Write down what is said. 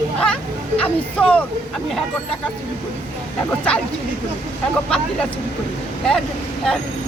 হ্যাঁ, আমি চোর, আমি হ্যাগো টাকা চুরি করি, হ্যাগো চাল চুরি করি, হ্যাগো পাতিলা চুরি করি, এর।